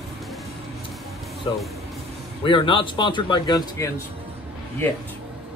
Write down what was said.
So we are not sponsored by Gunskins yet.